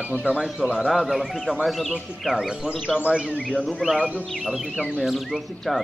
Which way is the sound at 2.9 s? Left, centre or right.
Centre.